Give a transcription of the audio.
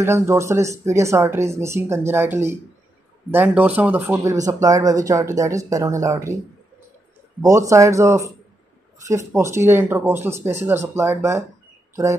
Children's dorsalis pedis artery is missing congenitally, then dorsum of the foot will be supplied by which artery? That is peroneal artery. Both sides of fifth posterior intercostal spaces are supplied by